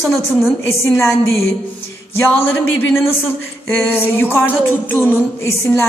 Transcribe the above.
Sanatının esinlendiği, yağların birbirine nasıl yukarıda tuttuğunun esinlendiği.